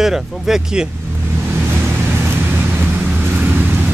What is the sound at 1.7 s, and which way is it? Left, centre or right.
Vehicle, right.